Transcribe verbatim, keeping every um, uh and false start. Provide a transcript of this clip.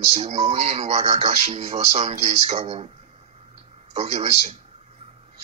Misye mouri, nou pa ka kache Viv Ansanm ke Iska mouri. Ok, mesye.